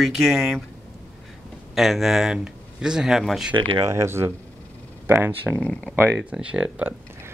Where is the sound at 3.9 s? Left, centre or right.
Right.